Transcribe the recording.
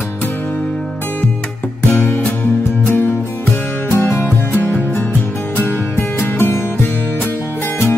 (no speech)